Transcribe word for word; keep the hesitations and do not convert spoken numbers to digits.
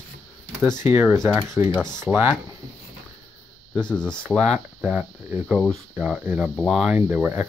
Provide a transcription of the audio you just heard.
This here is actually a slat. This is a slat that it goes uh, in a blind. There were